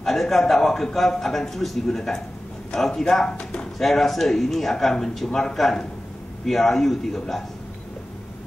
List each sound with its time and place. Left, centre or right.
0.0 s a man's voice: centre
3.7 s a man's voice: centre